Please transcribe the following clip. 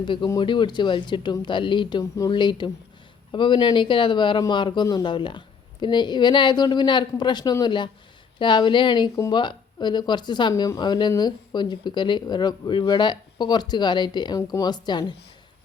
മുടി പിടിച്ച് വലിച്ചിട്ടും തല്ലിയിട്ടും നുള്ളിയിട്ടും. അപ്പോൾ പിന്നെ എണീക്കലാതെ വേറെ മാർഗ്ഗമൊന്നും ഉണ്ടാവില്ല. പിന്നെ ഇവനായതുകൊണ്ട് പിന്നെ ആർക്കും പ്രശ്നമൊന്നുമില്ല. രാവിലെ എണീക്കുമ്പോൾ ഒരു കുറച്ച് സമയം അവനെ ഒന്ന് കൊഞ്ചിപ്പിക്കൽ ഇവിടെ ഇപ്പോൾ കുറച്ച് കാലമായിട്ട് ഞങ്ങൾക്ക് മസ്റ്റാണ്.